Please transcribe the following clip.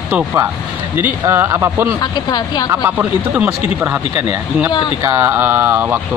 Tuh Pak. Jadi apapun Sakit hati aku. Apapun itu tuh meski diperhatikan ya. Ingat ketika waktu